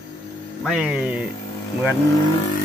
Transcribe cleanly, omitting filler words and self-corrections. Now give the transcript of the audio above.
ไม่เหมือน